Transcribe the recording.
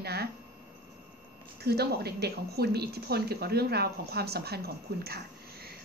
นะ คือต้องบอกเด็กๆของคุณมีอิทธิพลเกี่ยวกับเรื่องราวของความสัมพันธ์ของคุณค่ะ